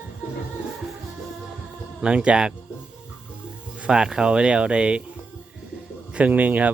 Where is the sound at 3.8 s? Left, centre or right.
Centre.